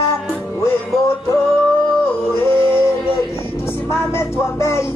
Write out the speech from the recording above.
Wimbo elegi. Tusimame tuombee.